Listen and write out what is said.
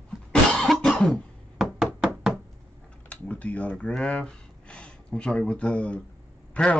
With the autograph. I'm sorry, with the parallel.